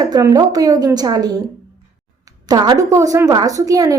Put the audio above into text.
చక్రంలో ఉపయోగించాలి. తాడు కోసం వాసుకి అనే